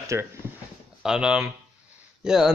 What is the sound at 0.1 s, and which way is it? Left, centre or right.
Speech, right.